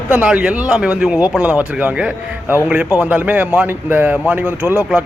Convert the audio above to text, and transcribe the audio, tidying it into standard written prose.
மற்ற நாள் எல்லாமே வந்து இவங்க ஓப்பனில் தான் வச்சுருக்காங்க. உங்களுக்கு எப்போ வந்தாலுமே மார்னிங், இந்த மார்னிங் வந்து 12 ஓ கிளாக்.